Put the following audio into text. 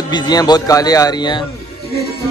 Busy हैं, बहुत काले आ रही हैं।